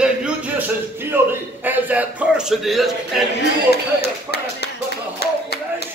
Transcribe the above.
Then you're just as guilty as that person is, and you will pay a price. But the whole nation.